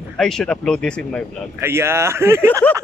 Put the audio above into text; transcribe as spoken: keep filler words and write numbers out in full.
I should upload this in my vlog. Yeah.